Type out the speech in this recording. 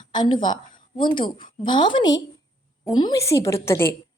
ಅನ್ನುವ ಒಂದು ಭಾವನೆ ಒಮ್ಮಿಸಿ ಬರುತ್ತದೆ.